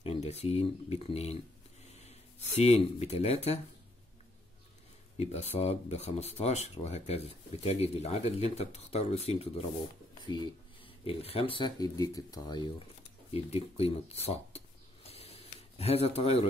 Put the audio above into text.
عند س ب2، س ب3 يبقى ص ب15، وهكذا. بتجد العدد اللي انت بتختاره س تضربه في الخمسة يديك التغير، يديك قيمة ص. هذا التغير.